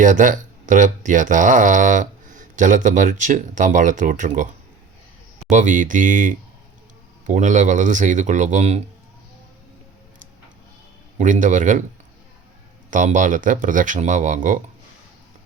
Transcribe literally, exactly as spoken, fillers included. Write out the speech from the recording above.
யத திருப்தியதா ஜலத்தை மறித்து தாம்பாளத்தில் விட்டுருங்கோ. உபவீதி பூணலை வலது செய்து கொள்ளவும். முடிந்தவர்கள் தாம்பாளத்தை பிரதட்சணமாக வாங்கோ.